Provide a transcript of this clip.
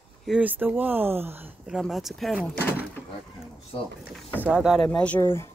Here's the wall that I'm about to panel. So I gotta measure.